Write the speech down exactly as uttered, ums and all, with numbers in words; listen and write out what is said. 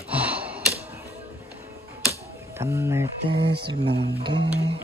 하... 땀날 때 쓸만한 게.